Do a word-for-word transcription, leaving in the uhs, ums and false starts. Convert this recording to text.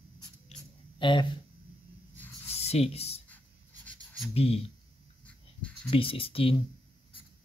F six B B sixteen.